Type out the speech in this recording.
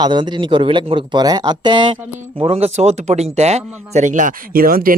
அதை வந்துட்டு இன்னைக்கு ஒரு விளக்கம் கொடுக்க போகிறேன். அத்தை, முருங்கை சோத்து பொடிங்க, சரிங்களா? இதை வந்துட்டு.